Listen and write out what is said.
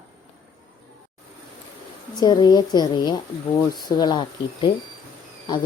ചെറിയ ചെറിയ ബോൾസുകളാക്കിയിട്ട് അത്.